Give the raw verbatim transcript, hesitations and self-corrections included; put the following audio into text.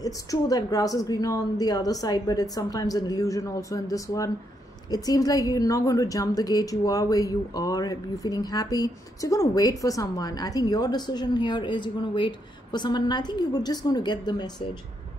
It's true that grass is greener on the other side, but it's sometimes an illusion also in this one. It seems like you're not going to jump the gate. You are where you are. You're feeling happy. So you're going to wait for someone. I think your decision here is you're going to wait for someone. And I think you're just going to get the message.